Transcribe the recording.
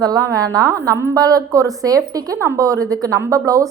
எல்லாம் வேணாம். நம்மளுக்கு ஒரு சேஃப்டிக்கு, நம்ம ஒரு இதுக்கு நம்ம ப்ளவுஸ்.